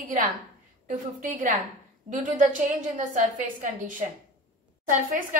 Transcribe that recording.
Gram to 50 gram due to the change in the surface condition. Surface